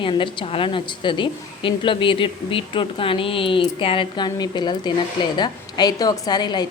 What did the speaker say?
అందరికి చాలా నచ్చుతుంది. ఇంట్లో బీట్రూట్ కానీ క్యారెట్ కానీ మీ పిల్లలు తినట్లేదా? అయితే ఒకసారి ఇలా.